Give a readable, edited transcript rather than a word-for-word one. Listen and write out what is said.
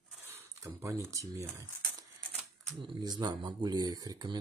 Компания TMI. Ну, не знаю, могу ли я их рекомендовать.